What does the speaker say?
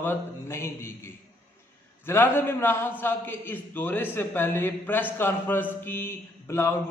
नहीं दी गई। वज़ीर-ए-आज़म इमरान खान साहब के इस दौरे से पहले प्रेस कॉन्फ्रेंस की बिलावल।